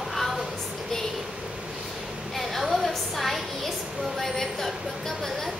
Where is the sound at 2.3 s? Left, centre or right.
Centre.